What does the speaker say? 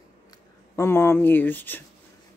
My mom used.